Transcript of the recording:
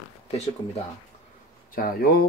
되실 겁니다. 자, 요